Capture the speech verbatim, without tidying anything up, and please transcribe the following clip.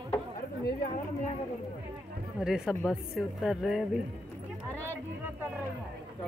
और ये सब बस से उतर रहे हैं अभी।